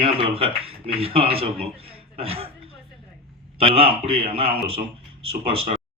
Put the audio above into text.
நீங்கள் தான் சொல்லணும். அதுதான் அப்படி. ஆனால் அவங்க சூப்பர் ஸ்டார்.